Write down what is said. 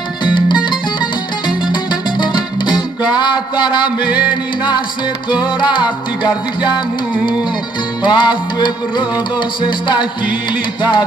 Καταραμένη να σε τώρα απ' την καρδιά μου, αφού επρόδωσες τα χείλη τα.